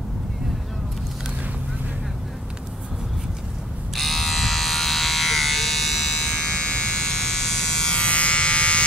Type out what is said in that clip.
Yeah, I know. My brother has it.